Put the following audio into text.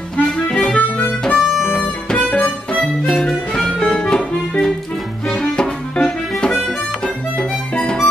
(no speech)